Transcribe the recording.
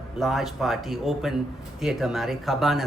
Large party, open theatre மாதிரி, கபானா.